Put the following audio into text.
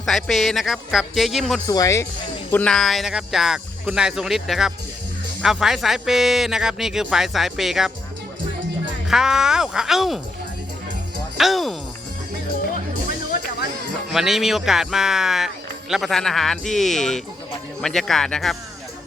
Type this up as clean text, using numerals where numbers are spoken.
สายเปย์นะครับกับเจ๊ยิ้มคนสวยคุณนายนะครับจากคุณนายทรงฤทธิ์นะครับ เอาฝ่ายสายเปย์นะครับนี่คือฝ่ายสายเปย์ครับ ขาวขาวเอ้า เอ้า วันนี้มีโอกาสมารับประทานอาหารที่ บรรยากาศนะครับ